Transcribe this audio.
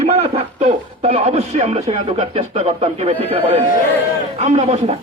সীমানা থাকতো তাহলে অবশ্যই আমরা সেখানে ঢোকার চেষ্টা করতাম। কি ঠিক না বলেন? আমরা বসে থাকতাম।